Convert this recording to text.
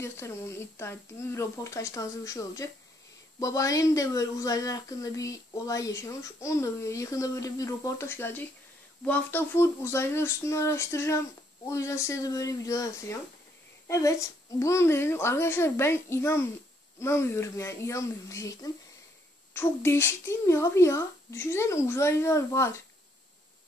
Atarım onu iddia ettiğim bir röportaj tarzı bir şey olacak. Babaannem de böyle uzaylılar hakkında bir olay yaşamış. Onu da böyle yakında böyle bir röportaj gelecek. Bu hafta full uzaylılar üstünde araştıracağım. O yüzden size de böyle videolar atacağım. Evet, bunu dedim arkadaşlar, ben inanamıyorum yani, inanmıyorum diyecektim. Çok değişik değil mi abi ya? Düşünsene, uzaylılar var.